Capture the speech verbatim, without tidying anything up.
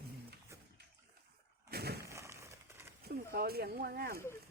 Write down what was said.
ซุ่มเขาเลี้ยงงัวงาม